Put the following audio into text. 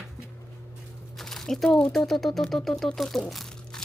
Ito, ito, ito, ito, ito, ito, ito, ito, ito.